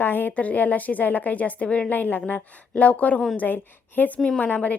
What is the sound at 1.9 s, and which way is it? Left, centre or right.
A woman's voice, left.